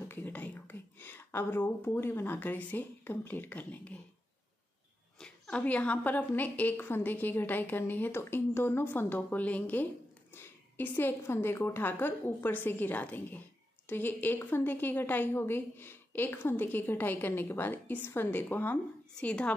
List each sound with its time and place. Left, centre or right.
0.1 s a woman's voice: left
5.2 s a woman's voice: centre
19.1 s a woman's voice: centre